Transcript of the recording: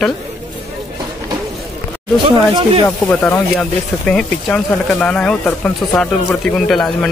दोस्तों आज की जो आपको बता रहा हूँ, ये आप देख सकते हैं 95 60 का दाना है वो 5360 रुपये प्रति क्विंटल आज।